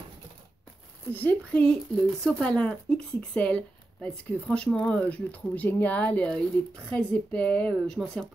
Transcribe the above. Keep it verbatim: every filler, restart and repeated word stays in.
J'ai pris le sopalin X X L parce que franchement, je le trouve génial. Il est très épais, je m'en sers.